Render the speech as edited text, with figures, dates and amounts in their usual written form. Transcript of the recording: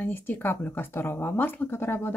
Нанести каплю касторового масла, которое обладает